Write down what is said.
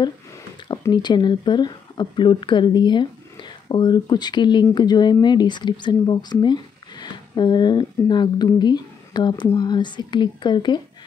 अपनी चैनल पर अपलोड कर दी है और कुछ की लिंक जो है मैं डिस्क्रिप्शन बॉक्स में नाक दूंगी, तो आप वहाँ से क्लिक करके।